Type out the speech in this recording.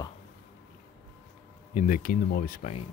In the Kingdom of Spain.